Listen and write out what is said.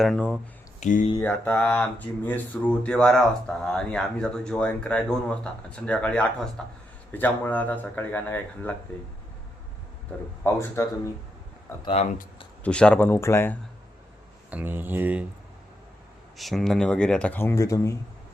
मित्रांनो, की आता आमची मेस सुरू होते 12 वाजता आणि आम्ही जातो जेवण करायला 2 वाजता आणि संध्याकाळी 8 वाजता. त्याच्यामुळं आता सकाळी काय ना काही खाणं लागते. तर पाहू शकता तुम्ही, आता तुषार पण उठलाय आणि हे शेंगदाणे वगैरे आता खाऊन घेतो मी.